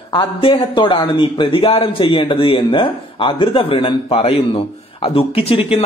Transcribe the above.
അദ്ദേഹത്തോടാണ് നീ പ്രതികാരം ചെയ്യേണ്ടത് എന്ന് അകൃതവൃണൻ പറയുന്നു. ദുഃഖിച്ചിരിക്കുന്ന